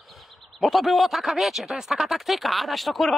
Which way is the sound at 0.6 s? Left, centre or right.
Centre.